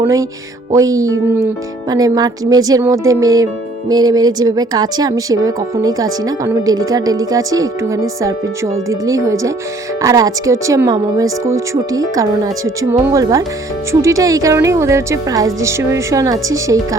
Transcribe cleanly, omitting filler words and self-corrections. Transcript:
কখনোই ওই মানে মাটি মেঝের মধ্যে মেরে মেরে মেরে যেভাবে কাচে আমি সেভাবে কখনোই কাচি না, কারণ আমি ডেলিকার ডেলি কাচি, একটুখানি সার্ফের জল দিয়ে দিলেই হয়ে যায়। আর আজকে হচ্ছে মামামের স্কুল ছুটি, কারণ আজ হচ্ছে মঙ্গলবার। ছুটিটা এই কারণেই, ওদের হচ্ছে প্রাইজ ডিস্ট্রিবিউশন আছে, সেই।